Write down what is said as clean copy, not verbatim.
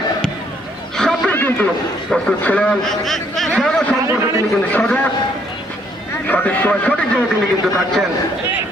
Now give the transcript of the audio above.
সাব্বির কিন্তু প্রস্তুত ছিলেন, জায়গা সম্পর্কে তিনি কিন্তু সজাগ, সঠিক সময় সঠিক জায়গায় তিনি কিন্তু থাকছেন।